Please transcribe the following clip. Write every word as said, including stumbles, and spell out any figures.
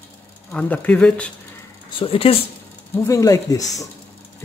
on the pivot. So it is moving like this.